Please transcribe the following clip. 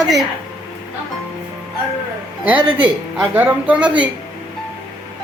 નથી. હે રીતિ, આ ગરમ તો નથી.